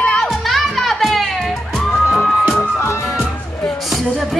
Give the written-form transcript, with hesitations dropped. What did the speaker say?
All alive out there! Should have been.